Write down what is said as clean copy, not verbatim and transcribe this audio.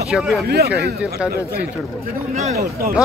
جميع المشاهدين قناة زيتون.